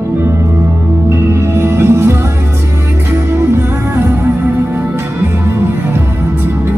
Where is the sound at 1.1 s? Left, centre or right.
Right.